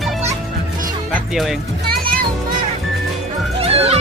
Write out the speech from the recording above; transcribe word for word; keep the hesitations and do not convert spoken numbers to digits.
แป๊บเดียวเอง